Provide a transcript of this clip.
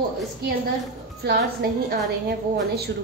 इसके अंदर फ्लावर्स नहीं आ रहे हैं वो आने शुरू।